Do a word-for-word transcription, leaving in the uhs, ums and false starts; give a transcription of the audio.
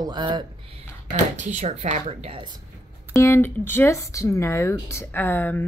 Up uh, t-shirt fabric does. And just note, um,